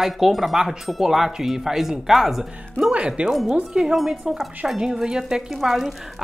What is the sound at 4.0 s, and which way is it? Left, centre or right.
Speech, centre.